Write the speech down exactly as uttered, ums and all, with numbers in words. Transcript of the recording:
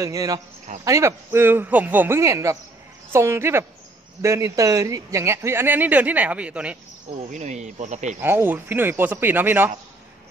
อย่างเงี้ยเนาะ ครับ อันนี้แบบเออผมผมเพิ่งเห็นแบบทรงที่แบบเดินอินเตอร์ที่อย่างเงี้ยพี่อันนี้อันนี้เดินที่ไหนครับพี่ตัวนี้ โอ้พี่หนุ่ยโปรสปีด อ๋ออู่พี่หนุ่ยโปรสปีดเนาะพี่เนาะ ครับ